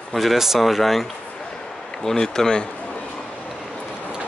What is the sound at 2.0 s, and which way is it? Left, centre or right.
Speech, centre.